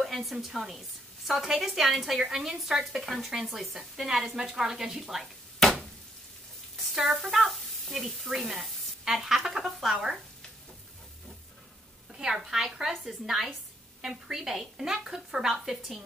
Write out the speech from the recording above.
And some Tony's. Saute this down until your onions start to become translucent. Then add as much garlic as you'd like. Stir for about maybe 3 minutes. Add half a cup of flour. Okay, our pie crust is nice and pre-baked, and that cooked for about 15